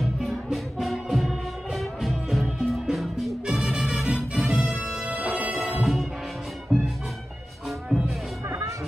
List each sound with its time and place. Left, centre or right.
0.0 s music: centre
4.8 s music: centre
6.7 s music: centre
8.5 s music: right